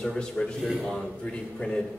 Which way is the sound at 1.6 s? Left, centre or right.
Centre.